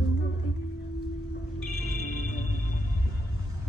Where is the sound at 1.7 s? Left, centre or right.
Left.